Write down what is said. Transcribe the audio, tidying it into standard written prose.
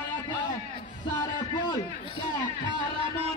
سر پل که قهرمان.